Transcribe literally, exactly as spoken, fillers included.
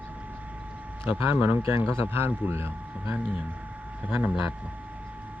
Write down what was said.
สะพานบ้านหนองแก้งกับสะพานพุ่นแหล้วสะพานอิหยังสะพานน้ำลัดบ่